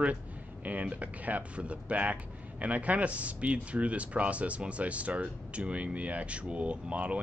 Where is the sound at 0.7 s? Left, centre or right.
Right.